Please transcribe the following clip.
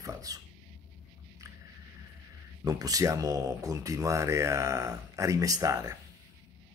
Falso. Non possiamo continuare a rimestare.